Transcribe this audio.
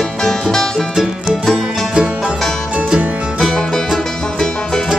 (no speech)